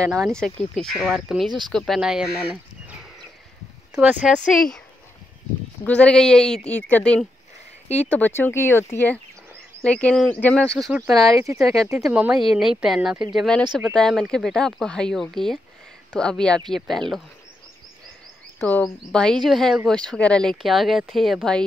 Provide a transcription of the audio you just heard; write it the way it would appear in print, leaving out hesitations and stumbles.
पहना नहीं सकी, फिर शलवार कमीज़ उसको पहनाई है मैंने। तो बस ऐसे ही गुजर गई है ईद। ईद का दिन, ईद तो बच्चों की ही होती है, लेकिन जब मैं उसको सूट पहना रही थी तो कहती थी मम्मा ये नहीं पहनना। फिर जब मैंने उसे बताया, मैंने कहा बेटा आपको हाई हो गई है तो अभी आप ये पहन लो। तो भाई जो है गोश्त वगैरह लेके आ गए थे। भाई।